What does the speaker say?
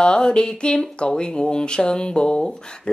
Đi kiếm cội nguồn sơn bổ.